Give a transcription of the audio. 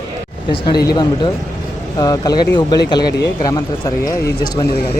Friends ನೋಡಿ, ಇಲ್ಲಿ ಬಂದ್ಬಿಟ್ಟು ಕಲಘಟಗಿ, ಹುಬ್ಬಳ್ಳಿ ಕಲಘಟಗಿ ಗ್ರಾಮಾಂತರ ಸಾರಿಗೆ ಈಗ ಜಸ್ಟ್ ಬಂದಿದೆ ಗಾಡಿ.